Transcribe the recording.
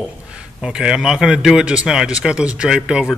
Okay, I'm not going to do it just now. I just got those draped over.